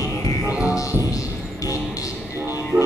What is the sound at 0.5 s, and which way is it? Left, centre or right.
Music, right.